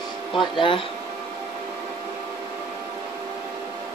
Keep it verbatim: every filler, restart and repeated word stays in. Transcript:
Right there.